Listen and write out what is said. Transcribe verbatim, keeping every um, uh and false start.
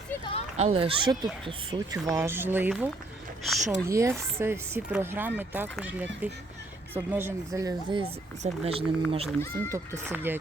Але що тут суть важливо, що є все, всі програми також для тих з обмеженими, для людей з, з обмеженими можливостями. Ну, тобто сидять.